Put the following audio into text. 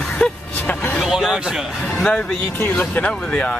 You got one eye shut. No, but you keep looking up with the eye.